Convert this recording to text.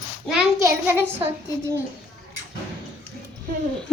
ನಾನು ಕೆಳಗಡೆ ಸೋತಿದ್ದೀನಿ.